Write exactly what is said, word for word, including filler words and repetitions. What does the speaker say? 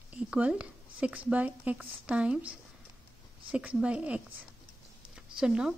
equal six by x times six by x. So now